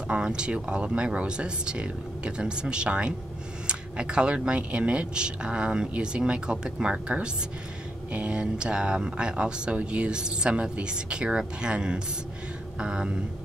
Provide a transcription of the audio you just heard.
Onto all of my roses to give them some shine. I colored my image using my Copic markers, and I also used some of the Sakura pens.